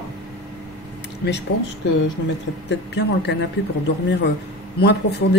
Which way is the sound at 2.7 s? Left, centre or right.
Left.